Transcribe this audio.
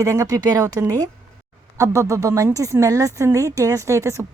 విధంగా ప్రిపేర్ అవుతుంది. అబ్బబ్బబ్బ, మంచి స్మెల్ వస్తుంది. టేస్ట్ అయితే సూపర్.